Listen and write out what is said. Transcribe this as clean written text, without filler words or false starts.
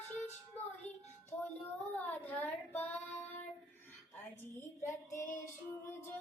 শেষ বহি হলো আধার পার। আজি প্রাতে সূর্য।